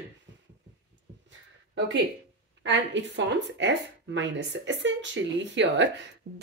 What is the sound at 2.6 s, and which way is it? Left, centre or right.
Speech, right.